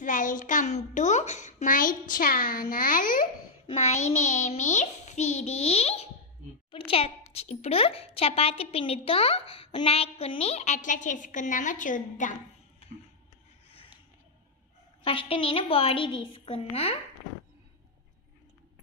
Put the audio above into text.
Welcome to my channel. My name is Siri. ఇప్పుడు చపాతీ పిండితో వినాయకుడిని ఎట్లా చేసుకుందామో చూద్దాం. ఫస్ట్ నేను బాడీ తీసుకున్నా.